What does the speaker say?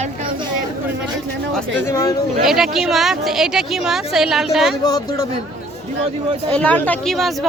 এটা কি মাছ? এটা কি মাছ? এই লালটা, এই লালটা কি মাছ?